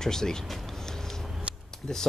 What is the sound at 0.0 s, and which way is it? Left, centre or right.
Speech, centre.